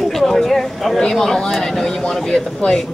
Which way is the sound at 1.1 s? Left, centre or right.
Centre.